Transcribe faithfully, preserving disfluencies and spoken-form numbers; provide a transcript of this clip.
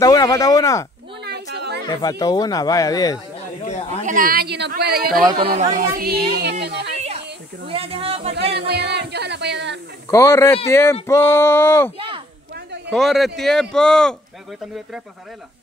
Falta una, falta una. Te faltó una, vaya, diez. Es que la Angie no puede. Yo no la sí, es que no es así. Yo se la voy a dar, yo se la voy a dar. ¡Corre tiempo! ¡Corre tiempo! Vengo, ahorita mide tres pasarelas.